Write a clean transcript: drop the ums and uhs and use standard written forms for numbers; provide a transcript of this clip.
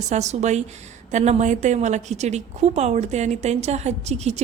सासूबाई, त्यांना माहीत आहे मला खिचडी खूप आवडते आणि त्यांच्या हातची खिचडी.